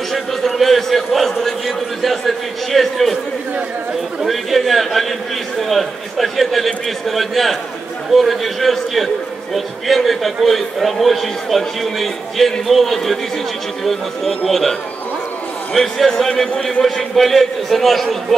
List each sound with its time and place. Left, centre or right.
0.1 s a man's voice: centre
4.2 s a man's voice: centre